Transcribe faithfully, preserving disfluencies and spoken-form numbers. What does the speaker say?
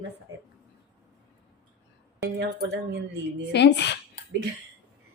Masakit. Ganyan ko lang yung linis. Sensi. Bigla.